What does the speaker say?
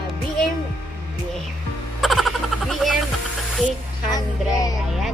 BM 800. Ayan.